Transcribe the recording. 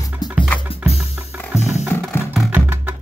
(no speech)